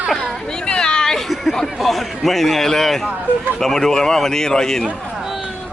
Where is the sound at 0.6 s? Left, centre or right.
Centre.